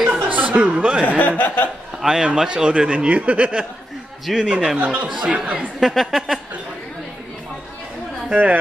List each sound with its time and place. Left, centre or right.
0.1 s chuckle: right
1.0 s speech: left
2.0 s speech: centre
4.3 s speech: centre
4.7 s speech: right
5.3 s speech: centre
5.8 s a woman's voice: centre